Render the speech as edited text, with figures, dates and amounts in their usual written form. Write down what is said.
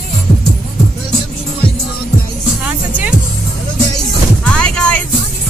Welcome to my vlog, guys. हाँ Sachin. Hello guys. Hi guys.